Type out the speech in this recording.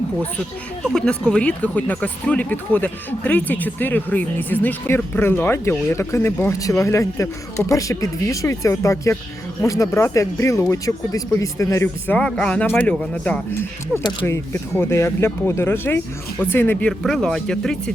Посуд. Ну, хоч на сковорідки, хоч на кастрюлі підходить. 34 гривні зі знижкою. Приладдя, ой, я таке не бачила, гляньте. По-перше, підвішується отак, як можна брати як брілочок, кудись повісити на рюкзак. А, намальовано, да. Ну, такий підходить, як для подорожей. Оцей набір приладдя 30.